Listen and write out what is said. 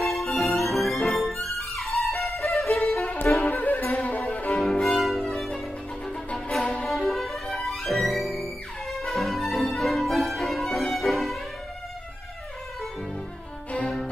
(no speech)